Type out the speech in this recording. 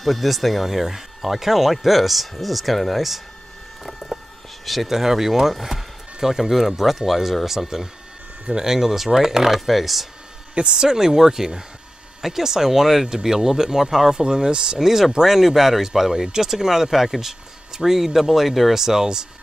Put this thing on here. Oh, I kind of like this. This is kind of nice. Shape that however you want. I feel like I'm doing a breathalyzer or something. I'm gonna angle this right in my face. It's certainly working. I guess I wanted it to be a little bit more powerful than this. And these are brand new batteries, by the way. Just took them out of the package. 3 AA Duracells.